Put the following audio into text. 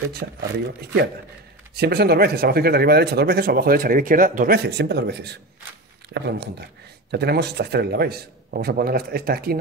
Derecha, arriba, izquierda. Siempre son dos veces, abajo, izquierda, arriba, derecha, dos veces, o abajo, derecha, arriba, izquierda, dos veces, siempre dos veces. Ya podemos juntar. Ya tenemos estas tres, ¿la veis? Vamos a poner esta esquina.